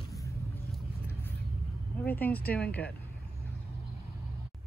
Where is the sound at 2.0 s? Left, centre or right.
Centre.